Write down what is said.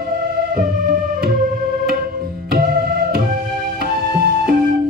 (no speech)